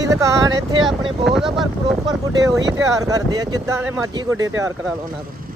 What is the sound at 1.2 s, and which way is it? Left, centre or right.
Speech, centre.